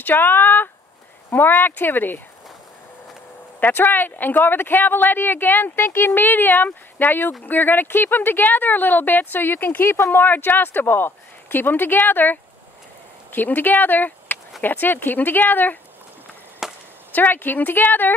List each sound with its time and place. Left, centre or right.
0.0 s speech: left
3.5 s speech: left
10.2 s speech: left
16.6 s chop: centre
17.1 s speech: left